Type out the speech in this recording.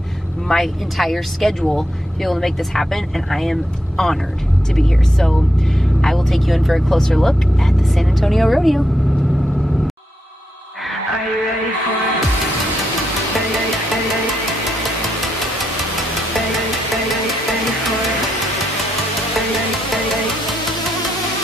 My entire schedule to be able to make this happen, and I am honored to be here. So I will take you in for a closer look at the San Antonio Rodeo. Are you ready for it? Ready, ready, ready, ready, ready, ready for it? Ready, ready, ready.